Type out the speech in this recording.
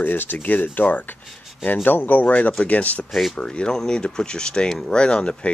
Is to get it dark. And don't go right up against the paper. You don't need to put your stain right on the paper.